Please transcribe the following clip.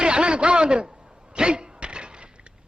அண்ணனுக்கு கோபம் வந்துரும். சை.